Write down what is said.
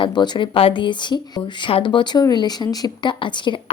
7 বছরে পা দিয়েছি। 7 বছর রিলেশনশিপটা আজকের।